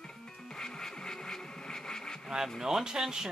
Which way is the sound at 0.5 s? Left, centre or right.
Left.